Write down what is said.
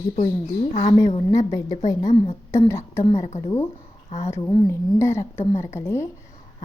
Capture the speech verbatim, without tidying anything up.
పోయింది. ఆమె ఉన్న బెడ్ పైన మొత్తం రక్తం మరకలు, ఆ రూమ్ నిండా రక్తం మరకలే.